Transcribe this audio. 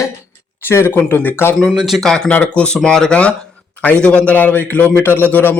చేరుకుంటుంది. కర్నూలు నుంచి కాకినాడకు సుమారుగా 560 కిలోమీటర్ల దూరం.